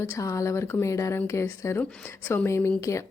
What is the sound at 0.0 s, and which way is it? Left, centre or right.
A woman's voice, left.